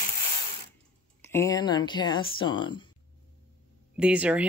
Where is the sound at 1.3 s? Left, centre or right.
Centre.